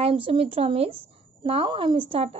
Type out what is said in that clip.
I am Sumitra Miss. Now I am start.